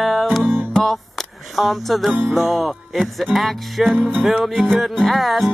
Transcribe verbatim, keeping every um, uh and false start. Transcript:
Off onto the floor. It's an action film you couldn't ask.